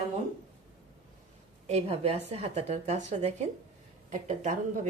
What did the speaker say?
এমন এইভাবে আছে হাতাটার কাজটা দেখেন, একটা দারুণভাবে।